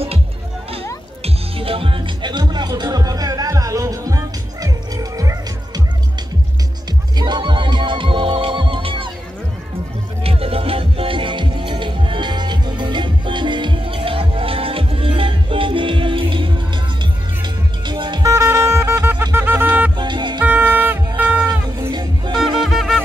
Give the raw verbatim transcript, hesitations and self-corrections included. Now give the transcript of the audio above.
Egroup lo Akuturo, kobere da lalo.